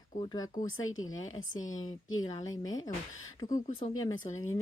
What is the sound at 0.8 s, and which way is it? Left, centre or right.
Speech, left.